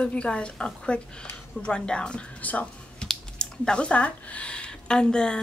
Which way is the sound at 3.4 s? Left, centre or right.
Left.